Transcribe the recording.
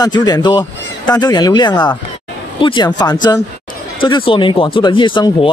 上9点多，但这人流量啊不减反增，这就说明广州的夜生活。